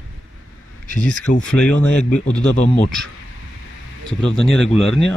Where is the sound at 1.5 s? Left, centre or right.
Centre.